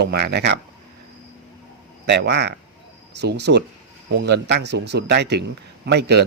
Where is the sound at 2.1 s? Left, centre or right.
Right.